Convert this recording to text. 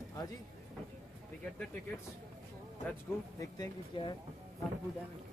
हाँ जी, we get the tickets, let's go, देखते हैं कि क्या है कानपुर डैम।